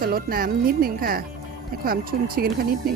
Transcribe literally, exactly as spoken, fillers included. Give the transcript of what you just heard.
จะรดน้ำนิดนึงค่ะ ให้ความชุ่มชื้นเขานิดนึง